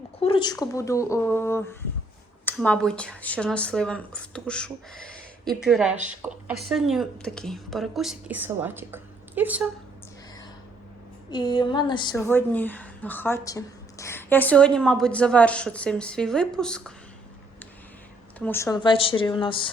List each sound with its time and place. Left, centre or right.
0.2 s a woman's voice: centre
11.3 s a woman's voice: centre
18.3 s speech: centre